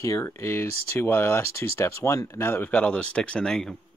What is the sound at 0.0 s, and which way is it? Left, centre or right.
Speech, left.